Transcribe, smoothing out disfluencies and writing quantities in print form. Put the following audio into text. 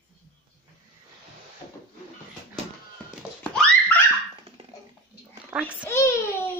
Ax.